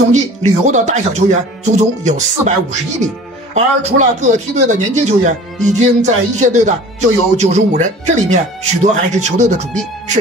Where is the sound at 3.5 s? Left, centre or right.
Right.